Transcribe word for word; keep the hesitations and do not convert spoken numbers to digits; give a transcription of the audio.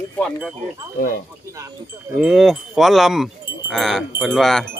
เออ งูฟ้อนลำอ่าเพิ่นว่า